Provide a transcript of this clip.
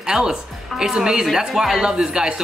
else. It's amazing. That's why I love this guy so